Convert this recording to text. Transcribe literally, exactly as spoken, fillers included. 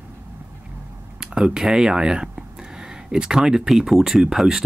Okay, I, uh, it's kind of people to post.